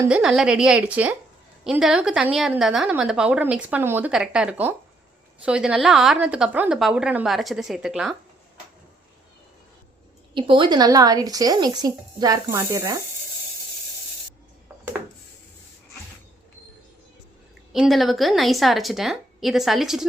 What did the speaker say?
வந்து நல்லா ரெடி ஆயிடுச்சு. இந்த அளவுக்கு தண்ணியாக இருந்தால் தான் நம்ம அந்த பவுடரை மிக்ஸ் பண்ணும்போது கரெக்டாக இருக்கும். ஸோ இது நல்லா ஆறுனதுக்கப்புறம் அந்த பவுடரை நம்ம அரைச்சதை சேர்த்துக்கலாம். இப்போது இது நல்லா ஆறிடுச்சு. மிக்சிங் ஜாருக்கு மாற்றிடுறேன். இந்த அளவுக்கு நைஸாக அரைச்சிட்டேன். இதை சலிச்சிட்டு.